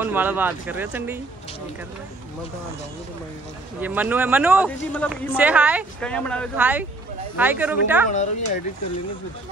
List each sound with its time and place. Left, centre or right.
0.0 s a man's voice: centre
3.8 s a man's voice: centre
8.1 s speech: centre